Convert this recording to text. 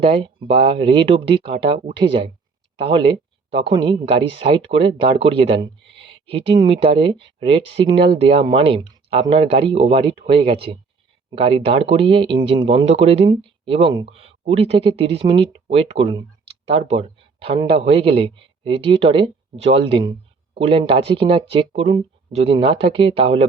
দেয় বা রেড অবধি কাঁটা উঠে যায়, তাহলে তখনই গাড়ি সাইড করে দাঁড় করিয়ে দেন। হিটিং মিটারে রেড সিগন্যাল দেওয়া মানে আপনার গাড়ি ওভারহিট হয়ে গেছে। গাড়ি দাঁড় করিয়ে ইঞ্জিন বন্ধ করে দিন এবং 20 থেকে 30 মিনিট ওয়েট করুন। তারপর ঠান্ডা হয়ে গেলে রেডিয়েটরে জল দিন। কুল্যান্ট আছে কি না চেক করুন, যদি না থাকে তাহলে।